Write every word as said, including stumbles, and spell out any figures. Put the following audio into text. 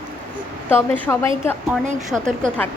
তবে সবাইকে অনেক সতর্ক থাকতে।